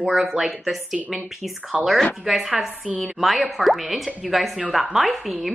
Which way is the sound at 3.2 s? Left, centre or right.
Centre.